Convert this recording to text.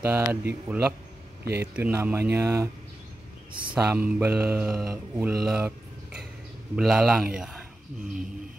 Kita diulek, yaitu namanya sambal ulek belalang ya.